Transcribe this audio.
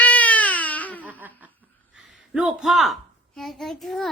ลูกพ่อ